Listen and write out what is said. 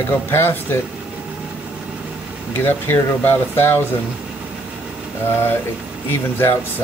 I go past it, get up here to about 1,000, it evens out.